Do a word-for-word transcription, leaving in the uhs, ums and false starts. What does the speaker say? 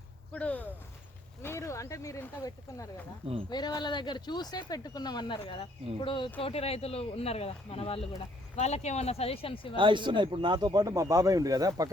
ఇప్పుడు మీరు అంటే మీరు ఇంత పెట్టుకున్నారు కదా, వేరే వాళ్ళ దగ్గర చూసే పెట్టుకున్నాం అన్నారు కదా. ఇప్పుడు తోటి రైతులు ఉన్నారు కదా మన వాళ్ళు కూడా, వాళ్ళకి ఏమన్నా సజెషన్స్? ఆ, ఇస్తున్నా. ఇప్పుడు నాతో పాటు మా బాబాయ్ ఉంది కదా పక్క.